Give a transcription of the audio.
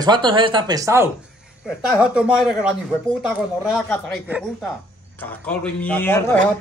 Eso se está pesado. Está tu madre gran hijo de puta, gonorrea, catra hijo de puta. Cacorro y mierda.